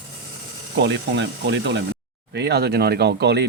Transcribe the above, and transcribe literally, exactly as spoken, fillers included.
ကော်လေးဖုံးလိုက်ကော်လေးသုတ်လိုက်မယ်ဘေးအဲ့ဆိုကျွန်တော်ဒီကောင်ကော်လေး။